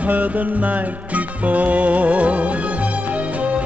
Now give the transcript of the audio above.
Her the night before.